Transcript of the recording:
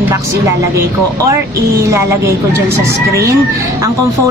Box ilalagay ko or ilalagay ko dyan sa screen. Ang kung